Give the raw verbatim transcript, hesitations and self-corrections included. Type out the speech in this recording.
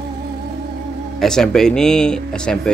S M P ini S M P.